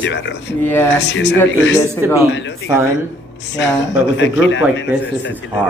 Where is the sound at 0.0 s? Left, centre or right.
Left.